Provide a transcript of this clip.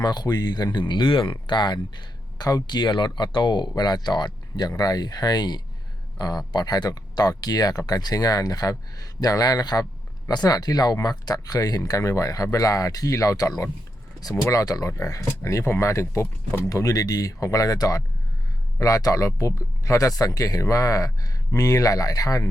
มาคุยกันถึงเรื่องการเข้าเกียร์รถออโต้เวลาจอดอย่างไรให้ ปลอดภัยต่อเกียร์กับการใช้งานนะครับ อย่างแรกนะครับ ลักษณะที่เรามักจะเคยเห็นกันบ่อยๆนะครับ เวลาที่เราจอดรถ สมมุติว่าเราจอดรถอ่ะอันนี้ผมมาถึงปุ๊บผมอยู่ดีๆผมกำลังจะจอด เวลาจอดรถปุ๊บเราจะสังเกตเห็นว่ามีหลาย ๆ ท่าน